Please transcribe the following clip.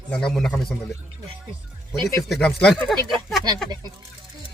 Nganga muna kami sandali. Pwede 50 grams lang. 50 grams lang din.